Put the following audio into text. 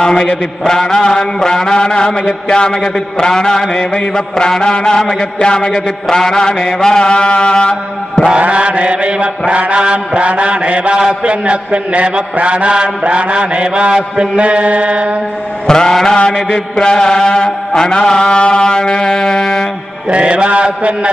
आमयति प्राणान् प्राणानामयत्यामयति प्राणानेवैव प्राणानामयत्यामयति प्राणानेव प्राणानेवैव प्राणान् प्राणानेवास्मिन्नस्मिन्नेव प्राणान् प्राणानेवास्मिन् प्राणानिति प्राणान् एवास्मिन्।